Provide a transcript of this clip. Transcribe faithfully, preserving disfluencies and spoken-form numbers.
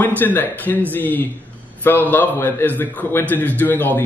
Quentin that Kinsey fell in love with is the Quentin who's doing all these.